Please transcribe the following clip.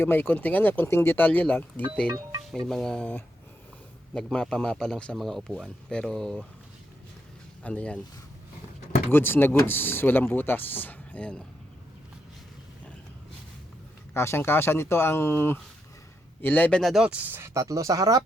May konting ano, konting detalye lang, detail. May mga nagmapa-mapa lang sa mga upuan. Pero ano yan, goods na goods, walang butas. Ayan, oh. Ayan. Kasyang-kasya nito ang 11 adults, tatlo sa harap.